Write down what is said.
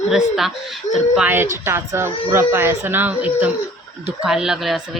रस्ता. तर पायाचे टाचं, पुरा पायाचं ना एकदम दुखायला लागलं असं.